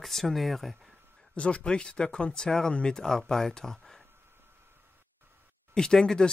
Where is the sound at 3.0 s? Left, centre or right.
Centre.